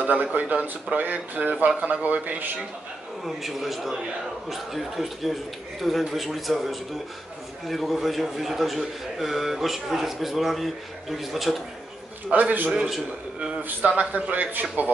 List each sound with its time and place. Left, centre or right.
0.0 s speech: right
3.3 s a man's voice: centre
12.3 s speech: right
13.9 s speech: right